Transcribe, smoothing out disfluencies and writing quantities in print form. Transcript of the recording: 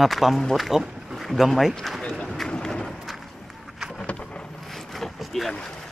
Pambot oh, gamay. Kian.